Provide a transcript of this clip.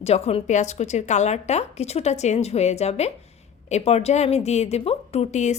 যখন পেঁয়াজ কুচির কালারটা কিছুটা চেঞ্জ হয়ে যাবে, এ পর্যায়ে আমি দিয়ে দেব 2 টি।